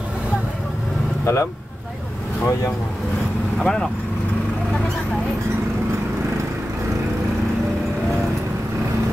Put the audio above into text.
Dalam? Oh iya. Apa no?